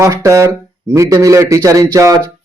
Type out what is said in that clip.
Master, mid day মিলের teacher in charge.